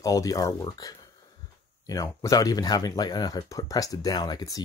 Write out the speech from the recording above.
All the artwork, you know, without even having, like, I don't know if I pressed it down, I could see.